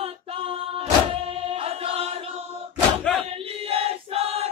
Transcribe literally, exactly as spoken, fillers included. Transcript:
आता है। हजारों के लिए।